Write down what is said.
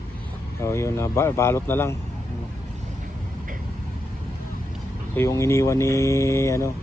So yun, balot na lang. Ito yung iniwan ni ano.